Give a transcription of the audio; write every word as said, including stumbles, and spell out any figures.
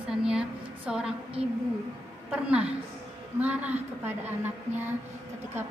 Misalnya seorang ibu pernah marah kepada anaknya ketika.